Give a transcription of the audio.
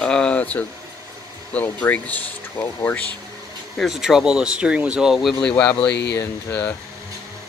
It's a little Briggs 12 horse. Here's the trouble, the steering was all wibbly wobbly and